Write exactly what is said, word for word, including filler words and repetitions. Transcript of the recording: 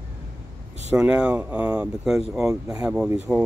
So now, uh, because all I have all these holes.